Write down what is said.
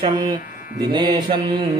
दिनेशं।